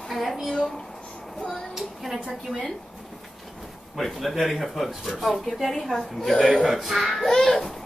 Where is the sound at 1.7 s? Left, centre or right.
Centre.